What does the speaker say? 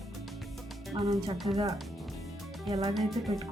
మనం చక్కగా ఎలాగైతే.